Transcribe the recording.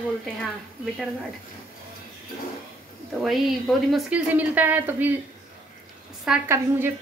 बोलते हैं, हाँ बिटर गार्ड। तो वही बहुत ही मुश्किल से मिलता है। तो फिर साग का भी मुझे।